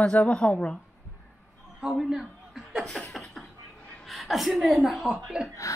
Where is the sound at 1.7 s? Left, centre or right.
Centre.